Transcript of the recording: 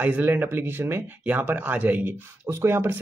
Iceland application में यहाँ पर आ जाएगी। उसको यहाँ पर।